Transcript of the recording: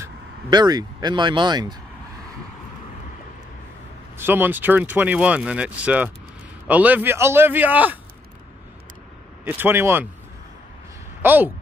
Berry in my mind. Someone's turned 21 and it's Olivia! Olivia! It's 21. Oh,